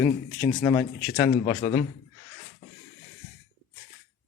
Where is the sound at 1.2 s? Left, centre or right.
Left.